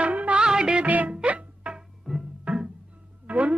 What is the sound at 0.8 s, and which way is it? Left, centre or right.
Music, right.